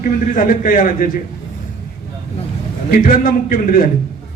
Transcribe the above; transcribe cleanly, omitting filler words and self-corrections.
मुख्यमंत्री झालेत का या राज्याचे? कितव्यांदा मुख्यमंत्री झाले?